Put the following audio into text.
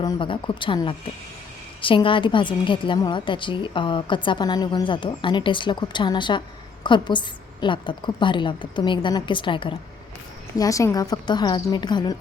बघा, खूप छान लागते. शेंगा आधी भाजून घेतल्यामुळं त्याची कच्चापणा निघून जातो आणि टेस्टला खूप छान अशा खरपूस लागतात, खूप भारी लागतात. तुम्ही एकदा नक्कीच ट्राय करा. या शेंगा फक्त हळद मीठ घालून.